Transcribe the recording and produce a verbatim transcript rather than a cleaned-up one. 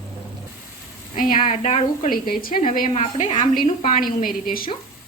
અહીંયા દાળ ઉકળી ગઈ છે ને હવે એમાં આપણે આંબલીનું પાણી ઉમેરી દઈશું.